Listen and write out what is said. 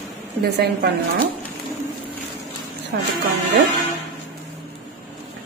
Design பண்ணலாம். So அதுக்கு வந்து